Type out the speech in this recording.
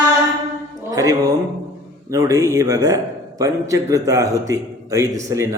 ಹರಿ ಓಂ. ನೋಡಿ, ಇವಾಗ ಪಂಚಘೃತಾಹುತಿ 5 ಸಲ.